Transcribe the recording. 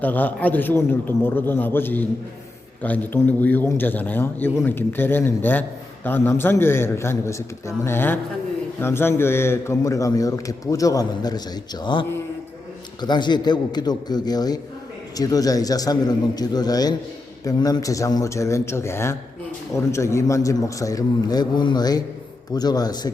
다가 아들이 죽은 줄도 모르던 아버지가 이제 독립유공자잖아요. 이분은 김태련인데 다 남산교회를 다니고 있었기 때문에 남산교회 건물에 가면 이렇게 부조가 만들어져 있죠. 그 당시 대구 기독교계의 지도자이자 3.1운동 지도자인 백남채 장로 제일 왼쪽에 오른쪽 이만진 목사 이런 네 분의 부조가.